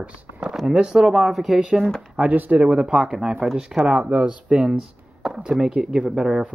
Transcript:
And this little modification, I just did it with a pocket knife. I just cut out those fins to make it give it better airflow.